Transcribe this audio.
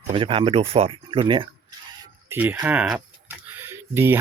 ผมจะพามาดูฟอร์ดรุ่นนี้ T5 ครับ D